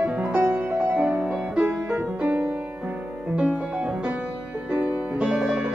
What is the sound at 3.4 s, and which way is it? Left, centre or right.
Music, centre.